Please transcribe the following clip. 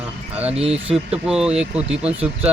आणि स्विफ्ट एक होती, पण स्विफ्टचा.